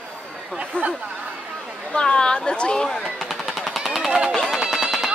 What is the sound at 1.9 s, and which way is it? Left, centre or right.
Speech, left.